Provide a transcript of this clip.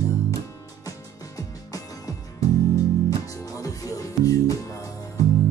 Siamo due fiori cresciuti male.